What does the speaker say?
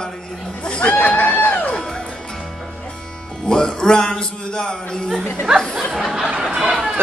Audience? What rhymes with audience?